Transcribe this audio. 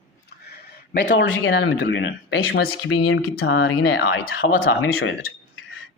Meteoroloji Genel Müdürlüğü'nün 5 Mayıs 2022 tarihine ait hava tahmini şöyledir.